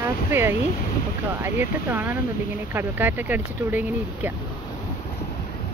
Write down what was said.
രാത്രിയായി. അപ്പോൾ കാര്യമായിട്ട് കാണാനൊന്നുമില്ല. ഇങ്ങനെ കടൽക്കാറ്റൊക്കെ അടിച്ചിട്ട് ഇവിടെ ഇങ്ങനെ ഇരിക്കാം.